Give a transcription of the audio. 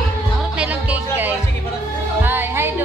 Nahurot na ilang cake, guys. Hi, hi.